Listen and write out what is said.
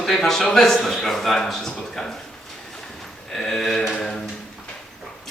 Tutaj wasza obecność, prawda, i nasze spotkanie.